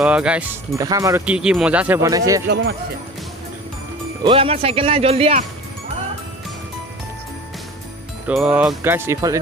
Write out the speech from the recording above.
গাইছ, দেখাম আৰু কি কি মজাছে বনাইছে। ঐ, আমাৰ চাইকেল নাই, জলদি আহ। তো গাইছ, ইফালে।